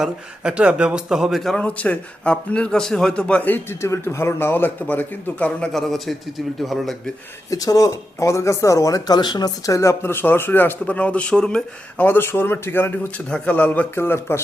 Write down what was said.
একটা ব্যবস্থা হবে। কারণ হচ্ছে আপনার কাছে হয়তো বা এই টি টেবিলটি ভালো নাও লাগতে পারে, কিন্তু কারো না কারো কাছে এই টি টেবিলটি ভালো লাগবে। এছাড়াও আমাদের কাছে আরও অনেক কালেকশন আছে, চাইলে আপনারা সরাসরি আসতে পারেন আমাদের শোরুমে। আমাদের শোরুমের ঠিকানাটি হচ্ছে ঢাকা লালবাগ কেল্লার পাশে।